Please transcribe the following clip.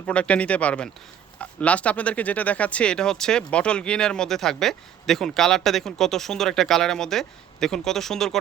প্রোডাক্টটা নিতে পারবেন। লাস্ট আপনাদেরকে যেটা দেখাচ্ছি এটা হচ্ছে বটল গ্রিনের মধ্যে থাকবে। দেখুন কালারটা, দেখুন কত সুন্দর একটা কালারের মধ্যে, দেখুন কত সুন্দর।